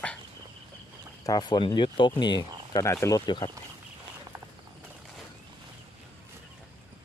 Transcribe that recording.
ถ้าฝนหยุดตกนี่ก็น่าจะลดอยู่ครับ